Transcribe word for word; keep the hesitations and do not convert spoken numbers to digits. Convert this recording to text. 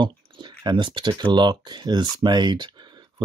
And this particular lock is made for